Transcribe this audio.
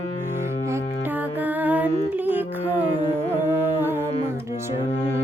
একটা গান লিখো আমার জন্য।